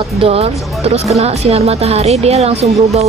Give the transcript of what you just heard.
Outdoor terus kena sinar matahari, dia langsung berubah.